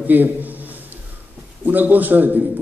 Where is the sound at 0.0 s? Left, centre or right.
Right.